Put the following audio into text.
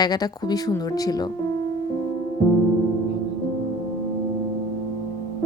জায়গাটা খুবই সুন্দর ছিল।